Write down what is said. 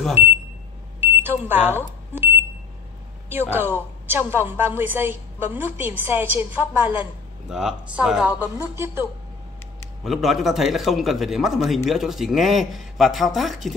Thông báo. Yêu cầu, trong vòng 30 giây, bấm nút tìm xe trên Ford 3 lần. Đó. Sau đó bấm nút tiếp tục. Và lúc đó chúng ta thấy là không cần phải để mắt vào màn hình nữa, chúng ta chỉ nghe và thao tác trên.